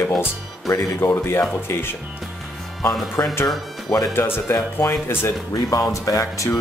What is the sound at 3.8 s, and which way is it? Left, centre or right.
Speech, left.